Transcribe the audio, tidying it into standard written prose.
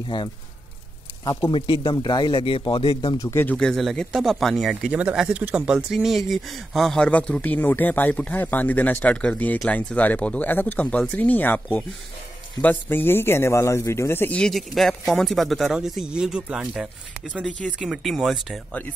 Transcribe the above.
हैं। आपको मिट्टी एकदम ड्राई लगे, पौधे एकदम झुके झुके से लगे, तब आप पानी ऐड कीजिए। मतलब ऐसे कुछ कंपलसरी नहीं है कि हाँ हर वक्त रूटीन में उठे, पाइप उठाए, पानी देना स्टार्ट कर दिए एक लाइन से सारे पौधों को, ऐसा कुछ कंपलसरी नहीं है आपको। बस मैं यही कहने वाला हूँ इस वीडियो में। जैसे ये मैं आपको कॉमन सी बात बता रहा हूँ, जैसे ये जो प्लांट है इसमें देखिए इसकी मिट्टी मॉइस्ट है और इस